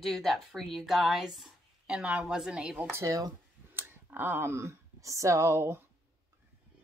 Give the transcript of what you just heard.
Do that for you guys, and I wasn't able to. So